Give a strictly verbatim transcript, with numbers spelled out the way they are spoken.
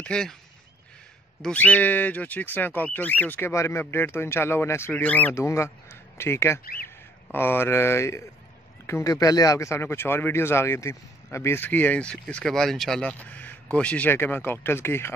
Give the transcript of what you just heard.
थे दूसरे जो चिक्स हैं कॉकटेल्स के, उसके बारे में अपडेट तो इंशाल्लाह वो नेक्स्ट वीडियो में मैं दूंगा, ठीक है। और क्योंकि पहले आपके सामने कुछ और वीडियोस आ गई थी, अभी इसकी है, इस, इसके बाद इंशाल्लाह कोशिश है कि मैं कॉकटेल की।